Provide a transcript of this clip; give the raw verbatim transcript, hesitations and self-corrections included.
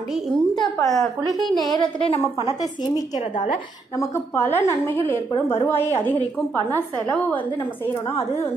இந்த ப குளிகை நேரத்தில் நம்ம பணத்தை சேமிக்கிறதால நமக்கு பல நன்மைகள் ஏற்படும். வருவாயை அதிகரிக்கும். பண செலவு வந்து நம்ம செய்கிறோன்னா அது வந்து.